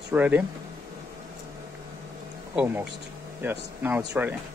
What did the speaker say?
It's ready. Almost. Yes, now it's ready.